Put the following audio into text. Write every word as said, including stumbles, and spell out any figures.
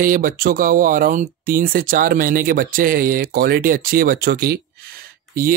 ये बच्चों का वो अराउंड तीन से चार महीने के बच्चे हैं। ये क्वालिटी अच्छी है बच्चों की। ये।